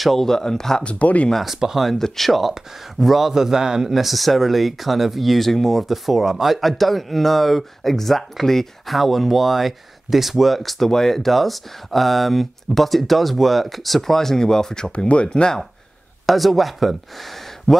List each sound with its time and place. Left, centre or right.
0.0 s speech: centre
0.8 s speech: left
1.4 s speech: centre
1.9 s speech: centre
3.9 s speech: centre
14.9 s speech: left
16.3 s speech: centre